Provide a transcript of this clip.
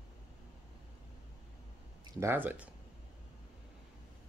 That's it.